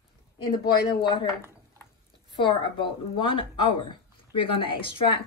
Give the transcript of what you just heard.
In the boiling water for about 1 hour. We're going to extract.